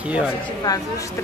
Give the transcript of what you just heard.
Aqui, olha. Positivados.